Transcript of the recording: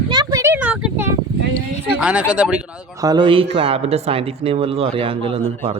ഞാൻ പിടി നോക്കട്ടെ. ആനക്കെന്താ പിടിക്കണം? ഹലോ, ഈ ക്രാബിന്റെ സയൻറ്റിഫിക് നെയിം വല്ലതും അറിയാമെങ്കിൽ ഒന്ന് പറഞ്ഞു.